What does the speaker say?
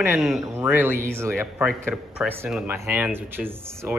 Went in really easily. I probably could have pressed in with my hands, which is always